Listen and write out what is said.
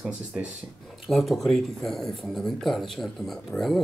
Con se stessi. L'autocritica è fondamentale, certo, ma proviamo.